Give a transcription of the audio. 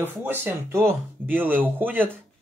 F8, то белые уходят.